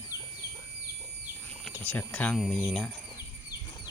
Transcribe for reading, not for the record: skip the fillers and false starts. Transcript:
เชือกข้างมีนะ